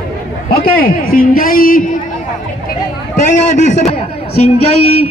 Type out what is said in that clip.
Oke, Sinjai Tengah di sebelah. Sinjai.